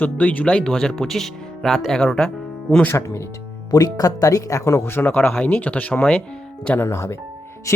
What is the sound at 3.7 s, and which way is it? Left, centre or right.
Speech, left.